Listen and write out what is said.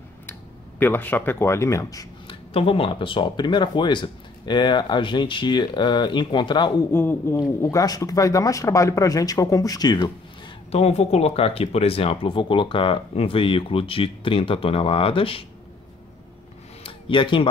Pela Chapecó Alimentos. Então vamos lá, pessoal. Primeira coisa é a gente encontrar o gasto que vai dar mais trabalho para a gente, que é o combustível. Então eu vou colocar aqui, por exemplo, vou colocar um veículo de 30 toneladas. E aqui embaixo